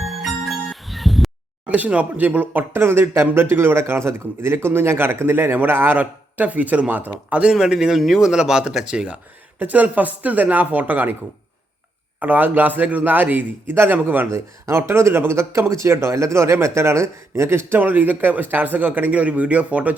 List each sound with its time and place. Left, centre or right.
0.0 s music: centre
1.7 s a man's voice: right
7.5 s speech: centre; by 11.1 s right
12.2 s a man's voice: right
14.3 s a man's voice: right
17.7 s a man's voice: right